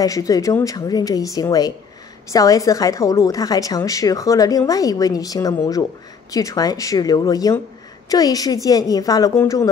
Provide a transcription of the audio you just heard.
但是最终承认这一行为。小 S 还透露，她还尝试喝了另外一位女性的母乳，据传是刘若英。这一事件引发了公众的。